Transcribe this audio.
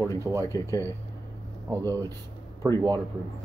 According to YKK, although it's pretty waterproof.